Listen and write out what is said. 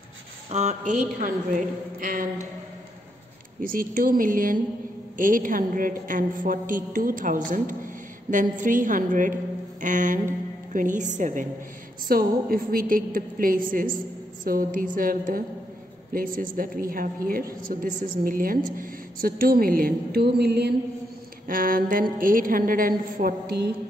800 and you see 2,842,000, then 327. So if we take the places, so these are the places that we have here. So this is millions. So 2 million, 2 million, and then 840.